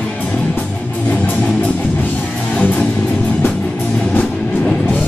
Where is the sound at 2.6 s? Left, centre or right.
Centre.